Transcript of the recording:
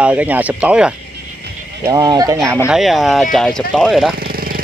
Cả nhà sụp tối rồi. Cả nhà mình thấy trời sụp tối rồi đó.